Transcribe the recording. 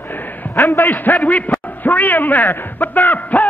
And they said, we put 3 in there, but there are 4.